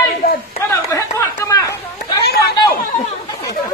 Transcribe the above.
Bắt đầu hết bọt cơ mà. Đâu bọt đâu.